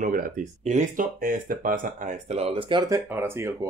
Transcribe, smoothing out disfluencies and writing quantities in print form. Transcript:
Gratis. Y listo, este pasa a este lado del descarte. Ahora sigue el jugador.